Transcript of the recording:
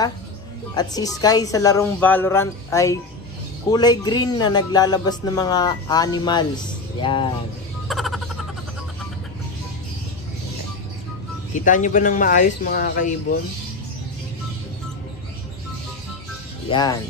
At si Sky sa larong Valorant ay kulay green na naglalabas ng mga animals. Yan. Kita nyo ba ng maayos mga kaibon? Yan.